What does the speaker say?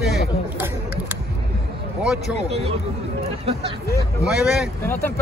8, 9.